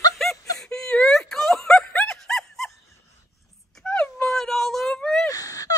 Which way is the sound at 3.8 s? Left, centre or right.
Centre.